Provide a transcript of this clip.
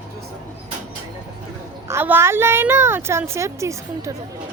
వాళ్ళైనా చాలా సేపు తీసుకుంటారు.